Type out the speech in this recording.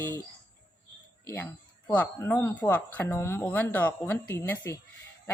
อิหยังพวกนมพวกขนมโอวัลดอกโอวัลตินจั่งซี้